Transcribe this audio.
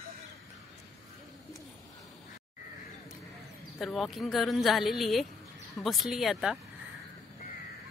तर वॉकिंग करून झालेली आहे, बसली आता.